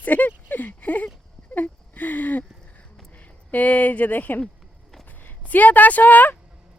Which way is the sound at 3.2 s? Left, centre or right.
Left.